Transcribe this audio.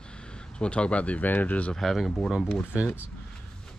Just want to talk about the advantages of having a board-on-board fence.